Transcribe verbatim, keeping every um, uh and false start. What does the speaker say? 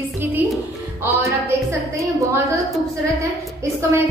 की थी और आप देख सकते हैं बहुत ज्यादा खूबसूरत है। इसको मैं।